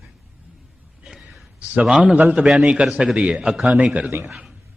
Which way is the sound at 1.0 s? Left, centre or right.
Centre.